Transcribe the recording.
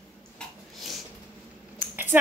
It's